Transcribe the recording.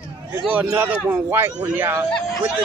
Here go another one, white one, y'all, with the